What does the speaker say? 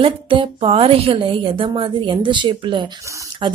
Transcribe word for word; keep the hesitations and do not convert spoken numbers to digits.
நிலத்தை பாறைகளை எதை மாதிரி எந்த ஷேப்பில் அது.